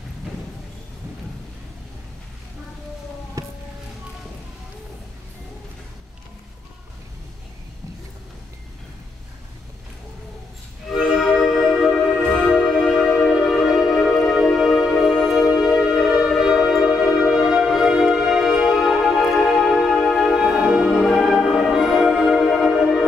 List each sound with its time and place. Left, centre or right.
3.4 s a sound: right
11.3 s music: centre
13.3 s music: centre
15.0 s music: centre
15.8 s music: centre